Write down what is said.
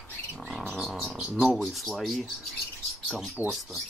новые слои компоста.